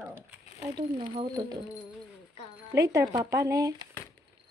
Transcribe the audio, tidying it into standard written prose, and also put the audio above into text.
I don't know how to do. Later, Papa, ne.